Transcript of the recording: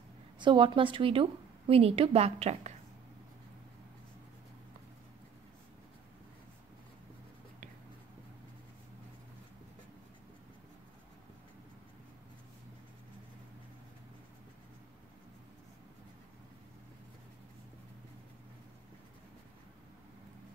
So what must we do? We need to backtrack.